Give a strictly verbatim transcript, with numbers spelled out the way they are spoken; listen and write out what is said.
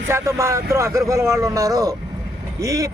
శాతం మాత్రం అగ్రకుల వాళ్ళు ఉన్నారు. ఈ.